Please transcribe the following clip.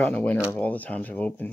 Gotten a winner of all the times I've opened.